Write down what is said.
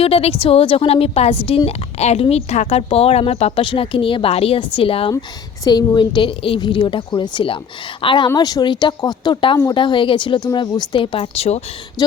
ভিডিওটা দেখছো, যখন আমি 5 দিন অ্যাডমিট থাকার পর আমার পাপ্পা সোনাকে নিয়ে বাড়ি আসছিলাম, সেই মুমেন্টের এই ভিডিওটা করেছিলাম। আর আমার শরীরটা কতটা মোটা হয়ে গেছিলো তোমরা বুঝতেই পারছো।